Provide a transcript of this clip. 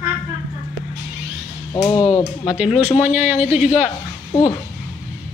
Oh, matiin dulu semuanya yang itu juga.